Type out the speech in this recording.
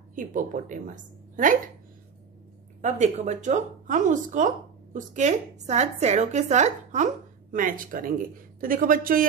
Hippopotamus, right. अब देखो बच्चों, हम उसको उसके साथ शैडो के साथ हम मैच करेंगे। तो देखो बच्चों, ये।